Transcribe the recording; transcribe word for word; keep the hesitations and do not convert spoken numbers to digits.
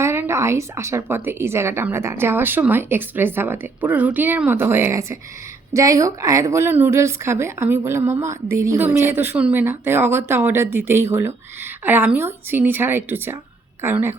Fire and আইস আসার পথে এই জায়গাটা আমরা দাঁড়াই। যাওয়ার সময় এক্সপ্রেস ধাবাতে পুরো রুটিনের মতো হয়ে গেছে। যাই হোক, আয়াত বললো নুডলস খাবে, আমি বললাম মামা দেরি, তো মেয়ে তো শুনবে না, তাই অগত্যা অর্ডার দিতেই হলো। আর আমি ওই চিনি ছাড়া একটু চা, কারণ এখন।